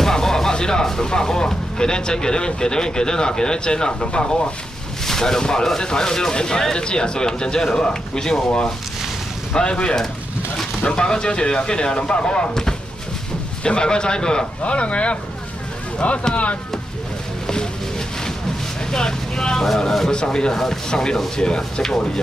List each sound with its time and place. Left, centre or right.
0.0 s speech: centre
9.5 s speech: left
13.7 s speech: left
14.6 s speech: left
17.5 s a sound: centre
18.9 s speech: centre
20.1 s speech: left
20.5 s speech: centre